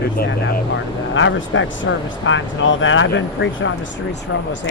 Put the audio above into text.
Understand that part of that. I respect service times and all that. I've been preaching on the streets for almost